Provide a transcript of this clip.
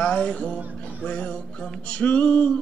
I hope will come true.